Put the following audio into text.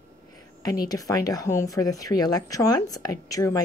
I need to find a home for the 3 electrons. I drew my